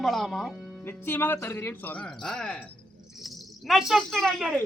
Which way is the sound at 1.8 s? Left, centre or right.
Left.